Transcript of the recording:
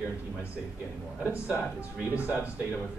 Guarantee my safety anymore. And it's sad. It's really sad state of affairs.